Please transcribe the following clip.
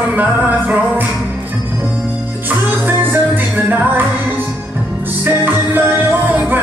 My throne. The truth is I'm demonized, standing my own ground.